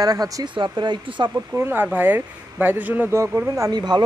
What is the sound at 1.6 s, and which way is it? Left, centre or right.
Speech, right.